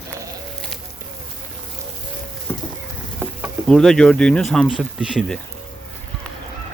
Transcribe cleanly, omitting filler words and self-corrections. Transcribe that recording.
Burada gördüyünüz hamısı dişidir.